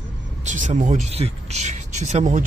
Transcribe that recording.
Trzy samochodzik.